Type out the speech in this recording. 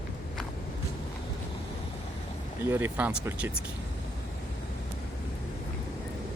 Юрій Франц Кульчицький.